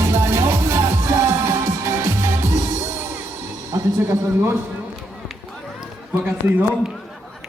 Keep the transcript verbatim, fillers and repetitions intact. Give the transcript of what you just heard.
Na nią lata. A ty czekasz na miłość? Wakacyjną?